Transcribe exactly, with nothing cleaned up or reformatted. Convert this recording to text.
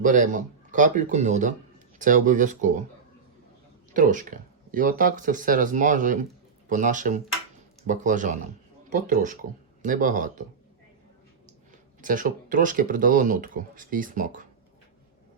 Беремо капельку меда, це обов'язково. Трошки. І отак це все розмажуємо по нашим баклажанам. Потрошку, небагато. Це щоб трошки придало нотку, свій смак.